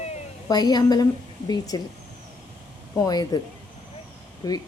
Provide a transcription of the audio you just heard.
പയ്യാമ്പലം ബീച്ചിൽ പോയത്.